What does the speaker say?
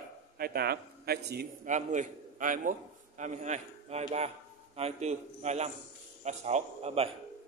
28, 29, 30, 21, 22, 23, 24, 25, 36, 37.